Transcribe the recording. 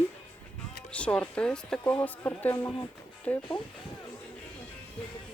Шорти з такого спортивного типу.